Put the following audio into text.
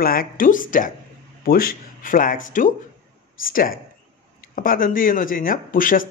Flag to stack, push flags to stack. അപ്പോൾ അതെന്ത് ചെയ്യുമെന്ന് വെച്ച് കഴിഞ്ഞാൽ പുഷസ്.